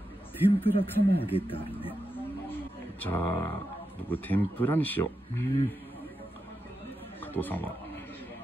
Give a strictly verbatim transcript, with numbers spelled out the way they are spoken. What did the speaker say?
天ぷら釜揚げってあるね。じゃあ僕天ぷらにしよう。うん。加藤さんは？